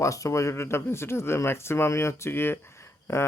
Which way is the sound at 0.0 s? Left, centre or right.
Left.